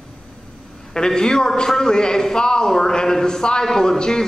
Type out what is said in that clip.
And if you are truly a follower and a disciple of Jesus,